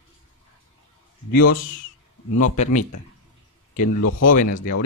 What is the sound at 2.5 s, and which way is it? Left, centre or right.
Speech, centre.